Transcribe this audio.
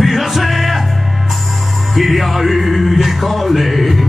Puis je sais qu'il y a eu des collés.